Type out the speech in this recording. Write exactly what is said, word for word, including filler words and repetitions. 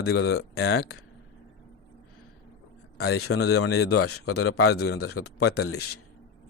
কত? এক, আর এই শূন্য মানে দশ, কত হলো? পাঁচ দুগুণে দশ, কত? পঁয়তাল্লিশ।